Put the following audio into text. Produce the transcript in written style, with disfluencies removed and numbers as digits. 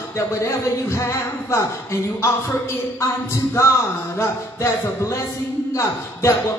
That whatever you have and you offer it unto God, there's a blessing that will